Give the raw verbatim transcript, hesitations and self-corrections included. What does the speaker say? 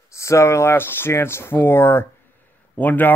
Seven last chance for one dollar.